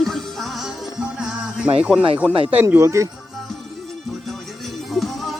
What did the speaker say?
ไหนคนไหนคนไหนเต้นอยู่เมื่อกี้